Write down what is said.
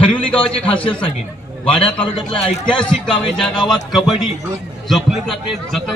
खरिवली गावाची खासियत सांगेन. वाड्या तालुक्यातलं ऐतिहासिक गाव आहे, ज्या गावात कबड्डी जपली जाते, जतन.